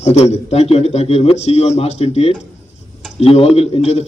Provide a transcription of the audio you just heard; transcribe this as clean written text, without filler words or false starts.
అంతే అండి. Thank you అండి, thank you very much. See you on March 28. You all will enjoy the.